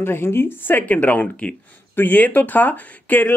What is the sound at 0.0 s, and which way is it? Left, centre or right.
Speech, left.